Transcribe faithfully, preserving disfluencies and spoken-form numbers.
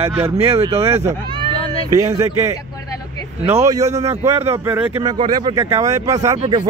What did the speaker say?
Del miedo y todo eso. Fíjense que... No, yo no me acuerdo, pero es que me acordé porque acaba de pasar, porque fue.